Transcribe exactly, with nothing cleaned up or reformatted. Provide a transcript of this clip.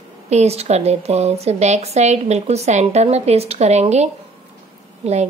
Paste कर देते हैं। इसे बैक साइड बिल्कुल सेंटर में पेस्ट करेंगे लाइक।